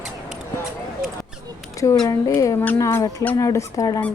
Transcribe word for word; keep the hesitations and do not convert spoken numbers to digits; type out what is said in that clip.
చూడండి, ఏమన్నా ఆగట్లే నడుస్తాడంట.